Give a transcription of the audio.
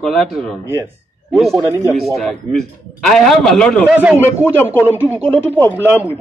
Collateral. Yes. Wewe uko na nini ya kuoffer? I have a lot of Sasa umekuja mkono mtupu, mkono tupu wa mlambwi.